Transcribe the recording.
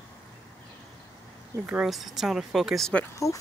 The growth, it's out of focus, but